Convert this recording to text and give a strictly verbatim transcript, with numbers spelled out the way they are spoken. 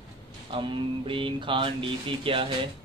Amreen Khan, DC क्या है?